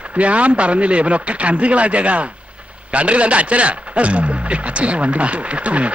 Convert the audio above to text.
ഞാൻ പറഞ്ഞില്ലേ ഇവനൊക്കെ കണ്ടുകളാ ജഗ. കണ്ടു തന്റെ അച്ഛനാ. വണ്ടി.